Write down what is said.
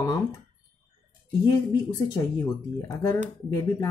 Warmth, ये भी उसे चाहिए होती है। अगर बेबी प्लांट।